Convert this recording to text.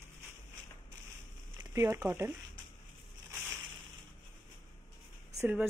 Pure cotton, silver.